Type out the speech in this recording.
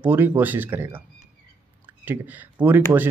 पूरी कोशिश करेगा, ठीक है, पूरी कोशिश।